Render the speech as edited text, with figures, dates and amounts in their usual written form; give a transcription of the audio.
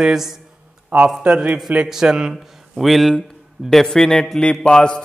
After reflection will definitely pass.